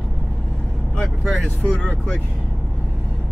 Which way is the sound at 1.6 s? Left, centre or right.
Left.